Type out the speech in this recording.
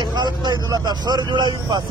خلق ته دولت سر جوړوي.